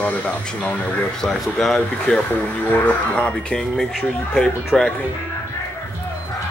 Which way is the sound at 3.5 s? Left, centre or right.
Centre.